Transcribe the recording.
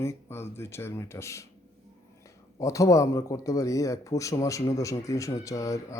524 metre. অথবা আমরা করতে পারি 1 ফুট সমান 0.304।